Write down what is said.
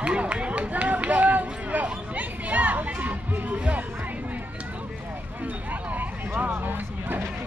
Which reminds me.